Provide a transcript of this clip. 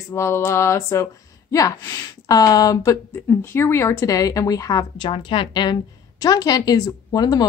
La la la. So yeah. But here we are today, and we have Jon Kent. And Jon Kent is one of the